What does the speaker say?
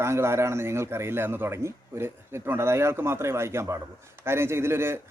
താങ്കൾ ആരാണെന്ന് ഞങ്ങൾക്കറിയില്ല എന്ന് തുടങ്ങി ഒരു ലെറ്ററുണ്ട്. അത് അയാൾക്ക് മാത്രമേ വായിക്കാൻ പാടുള്ളൂ. കാര്യം വെച്ചാൽ ഇതിലൊരു